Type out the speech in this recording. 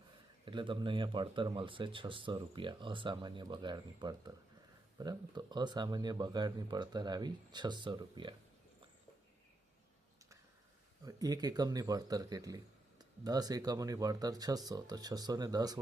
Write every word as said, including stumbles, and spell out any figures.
એટલે તમને અહીંયા પડતર મળશે છસો રૂપિયા, અસામાન્ય બગાડની પડતર, બરાબર? તો અસામાન્ય બગાડની પડતર આવી છસો રૂપિયા. એક એકમની પડતર કેટલી? દસ એકમોની પડતર છસો, તો છસો ને દસ.